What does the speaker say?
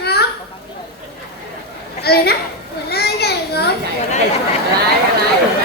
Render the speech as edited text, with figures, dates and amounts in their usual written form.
ครับ อะไรนะ หัวหน้าใหญ่ครับ